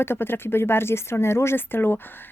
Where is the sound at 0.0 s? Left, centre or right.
Left.